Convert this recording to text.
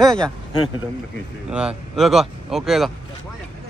Thế nhỉ? Rồi, được rồi, ok rồi.